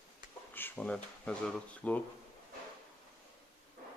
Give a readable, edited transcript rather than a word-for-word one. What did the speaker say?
Şifonel nəzərdə tutulub.